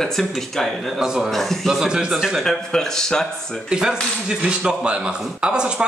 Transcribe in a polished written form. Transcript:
Zimt nicht geil, ne? Achso, ja. Das ist natürlich dann schlecht. Einfach scheiße. Ich werde es definitiv nicht nochmal machen. Aber es hat Spaß.